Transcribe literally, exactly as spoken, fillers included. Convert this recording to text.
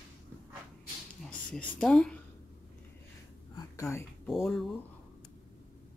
Así está. Acá hay polvo.